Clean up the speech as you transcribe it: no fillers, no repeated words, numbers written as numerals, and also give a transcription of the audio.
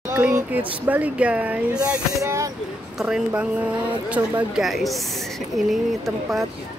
Cycling Kids Bali guys. Keren banget. Coba guys, ini tempat.